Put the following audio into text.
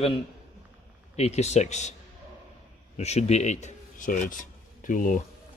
786. It should be 8, so it's too low.